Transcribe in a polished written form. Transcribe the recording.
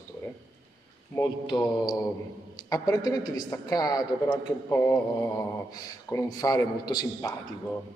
Molto apparentemente distaccato, però anche un po' con un fare molto simpatico.